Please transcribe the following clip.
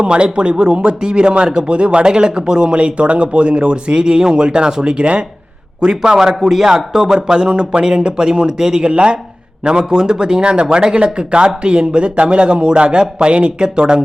மழைப்பொழிவு ரொம்ப தீவிரமாக இருக்க போது, வடகிழக்கு பருவமழை தொடங்க போகுதுங்கிற ஒரு செய்தியையும் உங்கள்கிட்ட நான் சொல்லிக்கிறேன். குறிப்பாக வரக்கூடிய அக்டோபர் 11, 12, 13 தேதிகளில் நமக்கு வந்து பார்த்திங்கன்னா அந்த வடகிழக்கு காற்று என்பது தமிழகம் ஊடாக பயணிக்க தொடங்கும்.